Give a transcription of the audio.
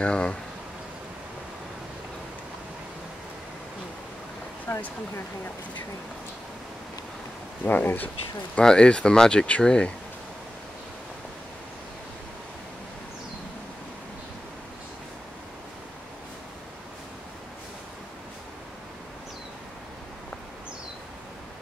Are. I always come here and hang out with the tree. That is the magic tree.